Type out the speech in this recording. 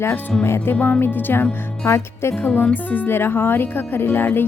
Sunmaya devam edeceğim. Takipte kalın. Sizlere harika karelerle.